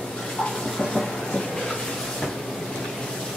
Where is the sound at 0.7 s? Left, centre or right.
Centre.